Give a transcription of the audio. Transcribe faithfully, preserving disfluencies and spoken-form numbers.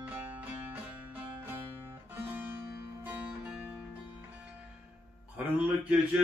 Karanlık gece.